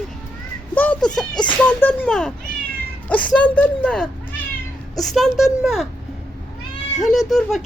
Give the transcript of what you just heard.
Ne oldu sen? Islandın mı? Islandın mı? Islandın mı? Hele dur bak.